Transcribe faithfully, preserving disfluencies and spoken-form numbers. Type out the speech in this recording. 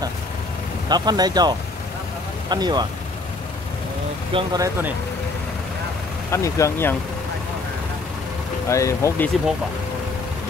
ครับคันไหนเจ้า คันนี้วะ เครื่องเท่าไรตัวนี้ คันนี้เครื่องเอียง ไอ้หกดีสิบหกป่ะ